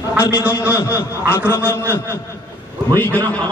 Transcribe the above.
ᱟᱨ ᱢᱤᱫ ᱫᱚᱢ ᱟᱠᱨᱚᱢᱚᱱ ᱦᱩᱭ ᱠᱟᱱᱟ᱾